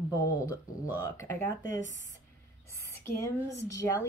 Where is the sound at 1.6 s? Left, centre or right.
Left.